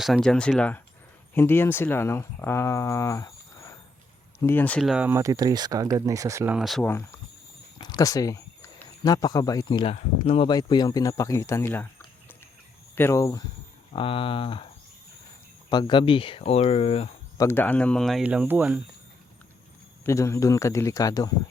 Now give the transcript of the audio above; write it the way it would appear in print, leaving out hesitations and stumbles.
Nandyan sila, hindi yan sila, no, hindi yan sila matitrace kaagad na isa silang aswang. Kasi napakabait nila. No, mabait po yung pinapakita nila. Pero paggabi or pagdaan ng mga ilang buwan, dun ka delikado.